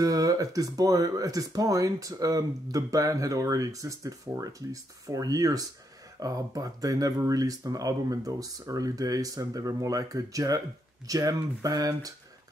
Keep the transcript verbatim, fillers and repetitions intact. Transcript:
Uh, at this boy, at this point, um, the band had already existed for at least four years, uh, but they never released an album in those early days, and they were more like a jam band.